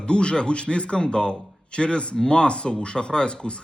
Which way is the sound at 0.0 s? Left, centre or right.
Left.